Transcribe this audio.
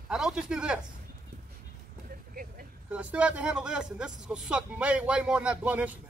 I don't just do this. Because I still have to handle this, and this is going to suck way, way more than that blunt instrument.